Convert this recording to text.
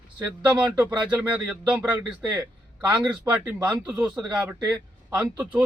సిద్ధమంటూ ప్రజల మీద యుద్ధం ప్రకటిస్తే కాంగ్రెస్ పార్టీ అంతు చూస్తుంది. కాబట్టి అంతు.